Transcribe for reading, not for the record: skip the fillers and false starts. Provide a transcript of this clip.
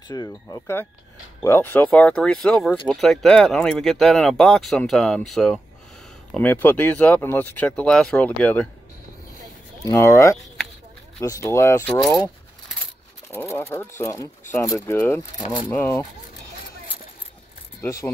Two. Okay. Well, so far 3 silvers. We'll take that. I don't even get that in a box sometimes. So let me put these up and let's check the last roll together. All right. This is the last roll. Oh, I heard something. Sounded good. I don't know. This one.